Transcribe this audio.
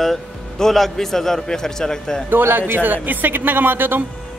2,20,000 रुपये खर्चा लगता है। 2,20,000। इससे कितना कमाते हो तुम?